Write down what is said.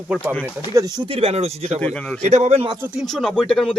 উপর পাবেন এটা, ঠিক আছে? সুতির বেনারসি যেটা বলে, সুতির বেনারসি। এটা পাবেন মাত্র 390 টাকার মধ্যে।